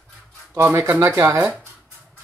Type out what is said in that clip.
तो हमें करना क्या है,